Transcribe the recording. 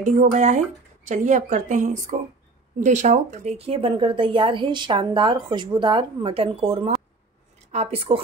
Ready हो गया है। चलिए अब करते हैं इसको डिश आउट। तो देखिए बनकर तैयार है शानदार खुशबूदार मटन कोरमा। आप इसको।